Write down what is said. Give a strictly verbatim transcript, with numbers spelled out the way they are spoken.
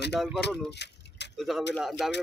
Ang dami pa ron, oh. Doon sa kabila, ang dami.